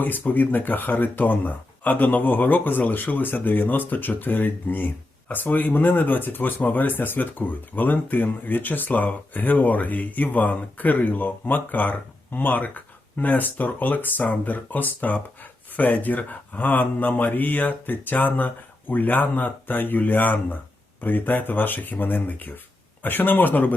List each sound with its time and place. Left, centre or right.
0.0 s speech: left